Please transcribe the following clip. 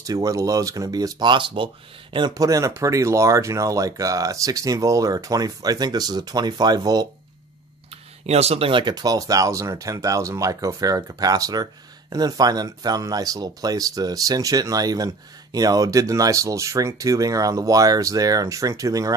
To where the load's going to be as possible, and I put in a pretty large, you know, like 16 volt or 20, I think this is a 25 volt, you know, something like a 12,000 or 10,000 microfarad capacitor, and then found a nice little place to cinch it. And I even, you know, did the nice little shrink tubing around the wires there and shrink tubing around.